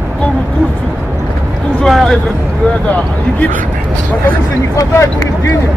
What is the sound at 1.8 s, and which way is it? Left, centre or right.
Speech, centre.